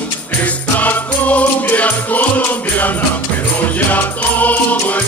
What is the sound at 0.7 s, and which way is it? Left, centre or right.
Music, left.